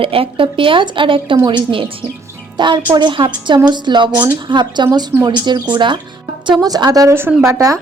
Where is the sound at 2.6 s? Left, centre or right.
Right.